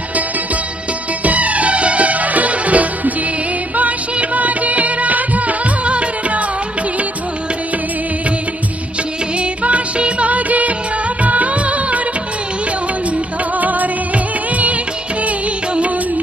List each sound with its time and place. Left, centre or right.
1.2 s music: right
3.7 s music of bollywood: right
9.4 s music: right
11.2 s music of bollywood: right
13.6 s music: right